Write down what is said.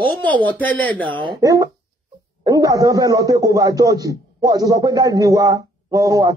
Ó mọ̀ wọ́n tẹ́lẹ̀ náà. Nígbà tí wọ́n fẹ́ lọ take over church, wọ́n ti sọ pé daddy wa wọn.